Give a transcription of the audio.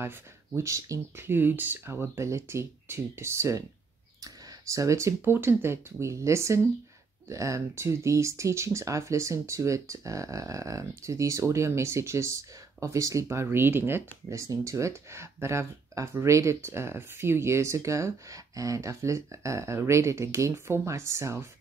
Which includes our ability to discern. So it's important that we listen to these teachings. I've listened to it, to these audio messages, obviously by reading it, listening to it, but I've read it a few years ago, and I've read it again for myself.